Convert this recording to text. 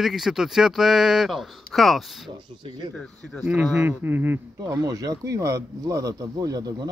Бидејќи ситуацијата е хаос. Хаос. Да, што се гледа. Сите страна. Тоа може, ако има владата волја да го